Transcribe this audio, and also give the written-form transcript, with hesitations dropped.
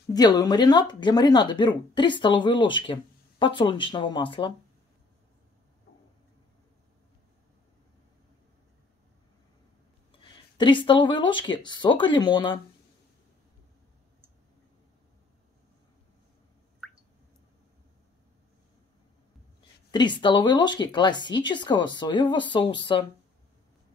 Делаю маринад. Для маринада беру 3 столовые ложки подсолнечного масла, 3 столовые ложки сока лимона, 3 столовые ложки классического соевого соуса.